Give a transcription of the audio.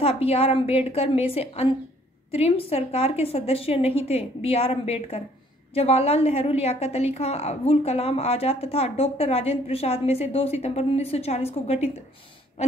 तथा BR Ambedkar में से अंतरिम सरकार के सदस्य नहीं थे? BR Ambedkar. Jawaharlal Nehru, Liaquat Ali Khan, Abul Kalam Azad तथा डॉक्टर राजेंद्र प्रसाद में से 2 सितंबर 1940 को गठित।